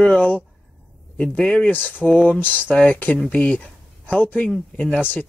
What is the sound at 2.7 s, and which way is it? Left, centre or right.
Speech, left.